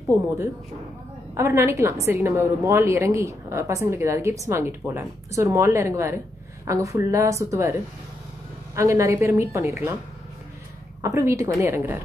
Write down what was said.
போகும்போது அவர் நினைக்கலாம், சரி நம்ம ஒரு மால் இறங்கி பசங்களுக்கு ஏதாவது கிஃப்ட்ஸ் வாங்கிட்டு போகலான்னு. ஸோ ஒரு மாலில் இறங்குவார், அங்கே ஃபுல்லாக சுற்றுவார், அங்கே நிறைய பேர் மீட் பண்ணியிருக்கலாம். அப்புறம் வீட்டுக்கு வந்து இறங்குறாரு.